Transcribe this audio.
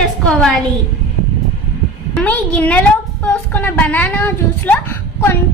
చేసుకోవాలి. ఈ గిన్నెలో పోసుకున్న బనానా జ్యూస్లో కొంచెం.